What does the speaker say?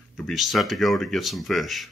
You'll be set to go to get some fish.